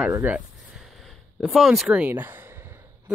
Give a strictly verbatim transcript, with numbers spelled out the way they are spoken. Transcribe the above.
Regret. The phone screen.